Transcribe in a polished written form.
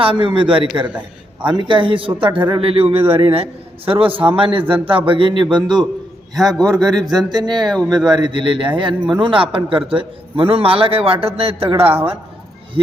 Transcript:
आम्ही उमेदवारी करत आहे. आम्ही काय ही स्वतः ठरवलेली उमेदवारी नाही. सर्वसामान्य जनता, भगिनी, बंधू ह्या गोरगरीब जनतेने उमेदवारी दिलेली आहे आणि म्हणून आपण करतोय. म्हणून मला काही वाटत नाही तगडं आव्हान.